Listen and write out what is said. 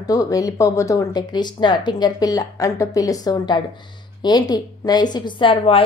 అంటూ వెళ్ళిపోబోతూ ఉంటే కృష్ణ టింగర్ పిల్ల అంటూ పిలుస్తూ ఉంటాడు. ఏంటి నా ACP sir voice?